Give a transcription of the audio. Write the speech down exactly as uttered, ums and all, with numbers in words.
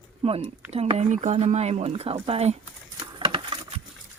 หมุนทางใดมีกอหน่อไม้หมุนเข้าไป